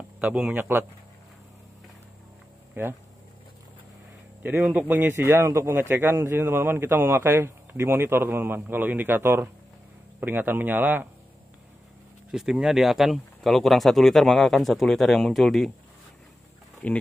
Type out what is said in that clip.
Tabung minyak plat ya. Jadi untuk pengisian, untuk pengecekan di sini teman-teman, kita memakai di monitor teman-teman. Kalau indikator peringatan menyala, sistemnya dia akan, kalau kurang 1 liter maka akan 1 liter yang muncul di.